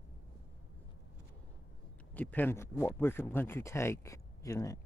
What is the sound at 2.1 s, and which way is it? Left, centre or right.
Speech, centre.